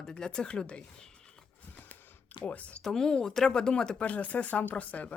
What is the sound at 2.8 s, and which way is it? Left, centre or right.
Speech, centre.